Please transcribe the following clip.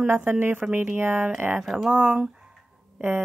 Nothing new for medium, and for long.